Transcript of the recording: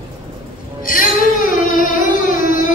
إن.